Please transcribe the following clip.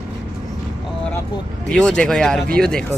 और आपको व्यू देखो यार, व्यू देखो।